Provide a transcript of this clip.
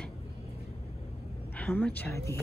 How much are these?